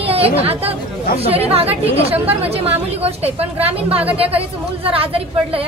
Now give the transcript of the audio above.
एक आता शहरी भागात ठीक आहे, 100 म्हणजे मामूली गोष्ट आहे, पण ग्रामीण भागात एखादीचं मूल जर आजारी पडलं.